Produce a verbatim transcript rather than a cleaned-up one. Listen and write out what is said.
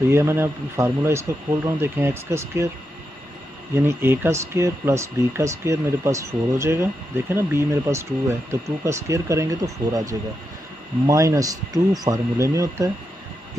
तो ये मैंने अब फार्मूला इसका खोल रहा हूँ। देखें एक्स का स्क्वायर यानी ए का square plus B का स्क्वायर मेरे पास फोर हो जाएगा। देखें ना बी मेरे पास टू है तो टू का स्क्वायर करेंगे तो फोर आ जाएगा, माइनस टू फार्मूले में होता है।